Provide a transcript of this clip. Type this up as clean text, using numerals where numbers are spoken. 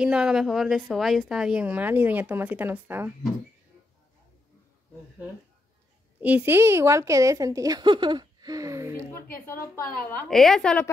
No hágame favor de sobar, yo estaba bien mal y doña Tomasita no estaba. Y sí, igual quedé sentido. Es porque solo para abajo. Ella solo.